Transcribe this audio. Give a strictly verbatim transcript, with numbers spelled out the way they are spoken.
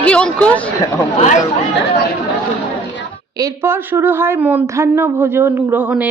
কি অঙ্কুশ? এরপর শুরু হয় মধ্যাহ্ন ভোজন গ্রহণের।